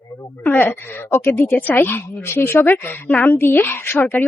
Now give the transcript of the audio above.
ওকে দিতে চাই, সেই সবের নাম দিয়ে সরকারি।